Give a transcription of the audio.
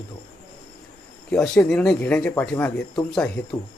की असे निर्णय घेण्याच्या पाठीमागे तुमचा हेतू.